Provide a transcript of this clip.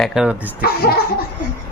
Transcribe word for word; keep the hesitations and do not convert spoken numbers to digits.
काय करत होतीस ते?